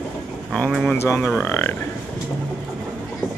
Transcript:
Only ones on the ride.